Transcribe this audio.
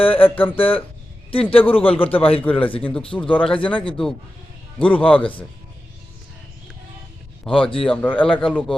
এককান্তে তিনটে গরু গোল করতে বাহির করে লাগছে, কিন্তু চুর ধরা খাইছে না, কিন্তু গরু পাওয়া গেছে। হ জি, আমরা এলাকার লোক।